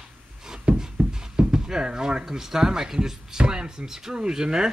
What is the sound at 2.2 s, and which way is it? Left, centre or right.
Speech, centre.